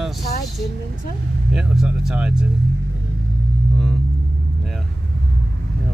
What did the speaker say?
Tide's in, isn't it? Yeah, it looks like the tide's in. Yeah.